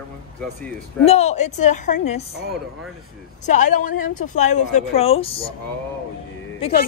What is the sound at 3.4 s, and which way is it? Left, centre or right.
A woman's voice, left.